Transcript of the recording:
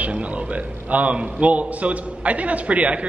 A little bit. Well, so I think that's pretty accurate.